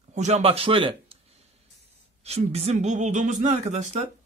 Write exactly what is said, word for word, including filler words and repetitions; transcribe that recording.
Hocam bak şöyle. Şimdi bizim bu bulduğumuz ne arkadaşlar?